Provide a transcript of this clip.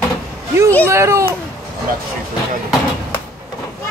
You little. I'm about to shoot 300.